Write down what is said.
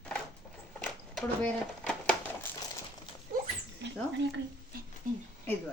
ಕೊಡು ಬೇರೆ. ಇದು.